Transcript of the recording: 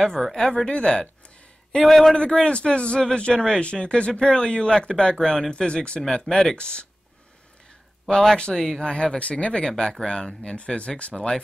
Ever, ever do that. Anyway, one of the greatest physicists of his generation, because apparently you lack the background in physics and mathematics. Well, actually, I have a significant background in physics. My life